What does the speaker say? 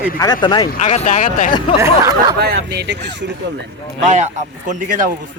আগাতে নাই। আগাতে আগাতে। ভাই, আপনি এটা কি শুরু করলেন? ভাই, কোন দিকে যাবো বুঝতে।